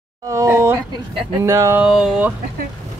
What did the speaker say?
Oh, no.